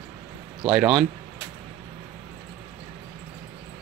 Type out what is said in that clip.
Light on.